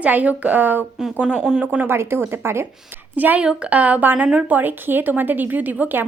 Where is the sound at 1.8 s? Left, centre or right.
Right.